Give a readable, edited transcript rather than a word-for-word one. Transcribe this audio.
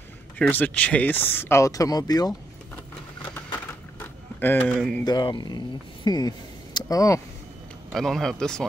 Here's a Chase automobile. And, oh, I don't have this one.